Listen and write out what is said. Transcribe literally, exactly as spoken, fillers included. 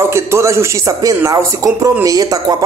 Que toda a justiça penal se comprometa com a